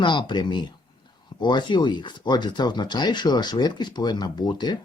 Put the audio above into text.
Напрямі осі ОХ. Отже, це означає, що його швидкість повинна бути.